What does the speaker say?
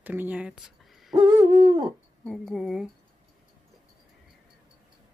Это меняется. Угу.